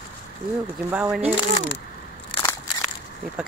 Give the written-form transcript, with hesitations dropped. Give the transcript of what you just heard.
Iyo, biking bawang ini. Iya. Ini pake.